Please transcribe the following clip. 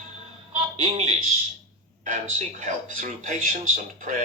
English. And seek help through patience and prayer.